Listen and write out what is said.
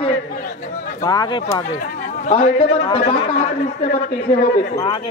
पागे, पागे। और एके मन दबा का हाथ रिश्ते मन कैसे हो गए? पागे।